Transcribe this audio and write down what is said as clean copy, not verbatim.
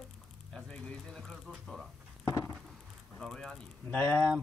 Ez még a izének az ostora? Az Aranyáni? Nem.